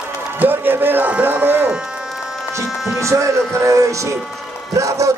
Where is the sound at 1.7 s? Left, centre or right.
Centre.